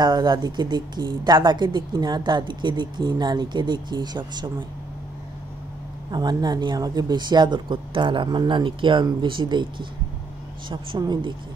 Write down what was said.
দাদা দাদিকে দেখি, দাদাকে দেখি না, দাদিকে দেখি, নানিকে দেখি সব সময়। আমার নানি আমাকে বেশি আদর করতো, আর আমার নানিকে আমি বেশি দেখি, সব সময় দেখি।